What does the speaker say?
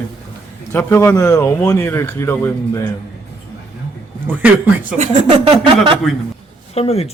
잡혀가는 어머니를 그리라고 했는데 왜 여기서 콩콩이가 되고 있는 거야? 설명해.